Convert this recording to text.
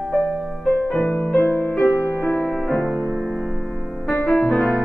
(no speech)